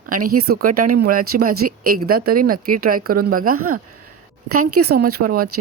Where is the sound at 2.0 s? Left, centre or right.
Right.